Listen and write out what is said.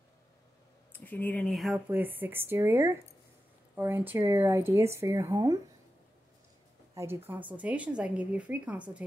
If you need any help with exterior or interior ideas for your home, I do consultations. I can give you a free consultation.